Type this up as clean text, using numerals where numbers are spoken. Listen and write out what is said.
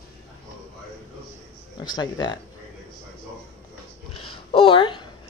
Looks like that. Or